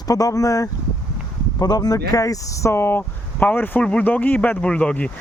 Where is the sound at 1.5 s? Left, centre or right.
Left.